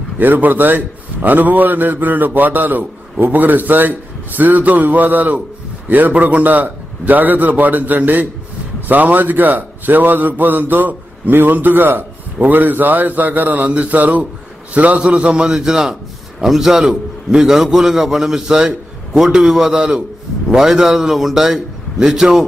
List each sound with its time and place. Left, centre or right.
0.2 s a man's voice: right; by 15.5 s centre
15.5 s a man's voice: centre